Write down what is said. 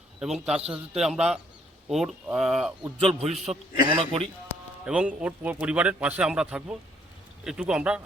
এবং তার সাথে আমরা ওর উজ্জ্বল ভবিষ্যৎ কামনা করি এবং ওর পরিবারের পাশে আমরা থাকব, এটুকু আমরা।